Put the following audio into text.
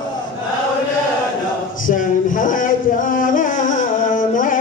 Samḥat-aɣ.